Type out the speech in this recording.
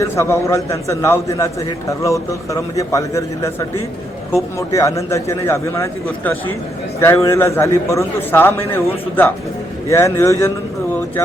सभागृहाला त्यांचं नाव देण्याचं हे ठरलं होतं. खरं म्हणजे पालघर जिल्ह्यासाठी खूप मोठी आनंदाची आणि अभिमानाची गोष्ट अशी त्यावेळेला झाली, परंतु 6 महिने होऊन सुद्धा या नियोजनच्या.